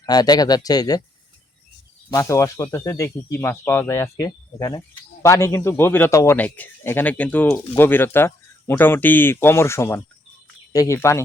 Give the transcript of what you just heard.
দেখা যাচ্ছে এই যে মাছ ওয়াশ করতেছে, দেখি কি মাছ পাওয়া যায় আজকে। এখানে পানি কিন্তু গভীরতা অনেক, এখানে কিন্তু গভীরতা মোটামুটি কোমর সমান। দেখি পানি।